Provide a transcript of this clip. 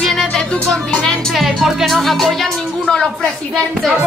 Viene de tu continente, porque no apoyan ninguno los presidentes.